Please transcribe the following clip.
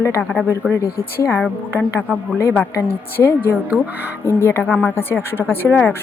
টাকাটা বের করে রেখেছি, আর ভুটান টাকা বলে বাটটা নিচ্ছে, যেহেতু ইন্ডিয়া টাকা আমার কাছে 100 টাকা ছিল আর 100।